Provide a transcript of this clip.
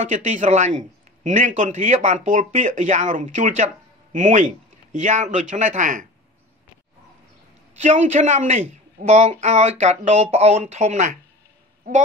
ជាទីស្រឡាញ់នាងគន្ធាបានពោលពាក្យយ៉ាងរំជួលចិត្តមួយយ៉ាងដូចនេះថា ចុងឆ្នាំនេះបងឲ្យកាដូប្អូនធំណាស់។